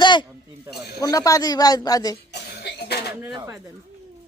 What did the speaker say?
দে। কোনটা পা দিবি? পা দে। আপনারা পা দেন।